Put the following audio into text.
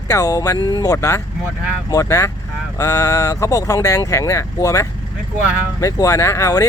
เก่ามันหมดนะ หมดครับ หมดนะ ครับ เขาบอกทองแดงแข็งเนี่ยกลัวไหม ไม่กลัวครับ ไม่กลัวนะเอาวันนี้